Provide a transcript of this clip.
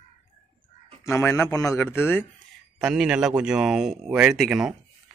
நம்ம என்ன பண்ணோம், அதுக்கு அடுத்தது தண்ணி நல்லா கொஞ்சம் உயர்த்திக்கணும்.